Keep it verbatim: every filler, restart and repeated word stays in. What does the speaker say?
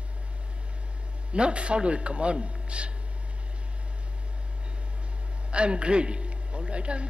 Not follow the commandments. I'm greedy. All right, I'm